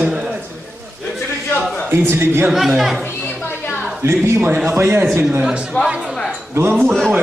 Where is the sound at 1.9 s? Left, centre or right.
Right.